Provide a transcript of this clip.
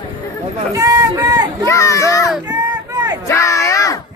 加油！加油！